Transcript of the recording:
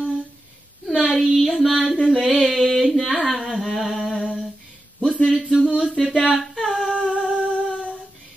Marija Magdalena, u srcu ustrepta.